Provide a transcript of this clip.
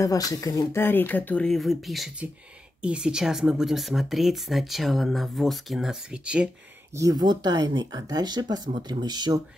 За ваши комментарии, которые вы пишете. И сейчас мы будем смотреть сначала на воске на свече его тайны, а дальше посмотрим еще.